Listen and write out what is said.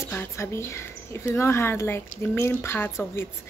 Part, Abi, if it's not hard, like the main part of it.